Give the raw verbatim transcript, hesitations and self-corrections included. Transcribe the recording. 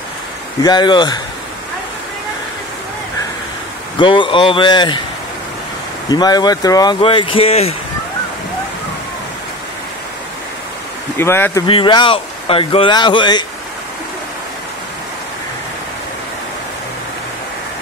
You gotta go. Go, oh man. You might have went the wrong way, kid. You might have to reroute or go that way.